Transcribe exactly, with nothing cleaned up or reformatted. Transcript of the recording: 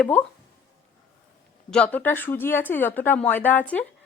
দেবো। যতটা সুজি আছে, যতটা ময়দা আছে।